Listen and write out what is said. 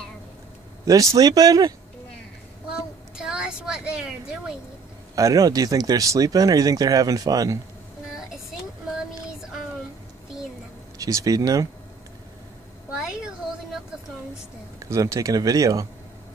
They're sleeping? Nah. Well, tell us what they're doing. I don't know. Do you think they're sleeping or do you think they're having fun? Well, I think Mommy's feeding them. She's feeding them? Why are you holding up the phone still? Because I'm taking a video.